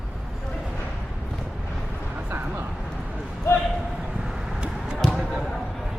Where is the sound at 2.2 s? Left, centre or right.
Right.